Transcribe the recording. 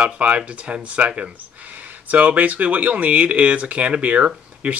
About 5 to 10 seconds. So basically what you'll need is a can of beer, your